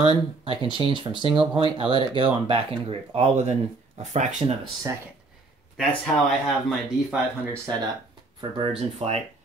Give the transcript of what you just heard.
I can change from single point, I let it go, I'm back in group, all within a fraction of a second. That's how I have my D500 set up for birds in flight.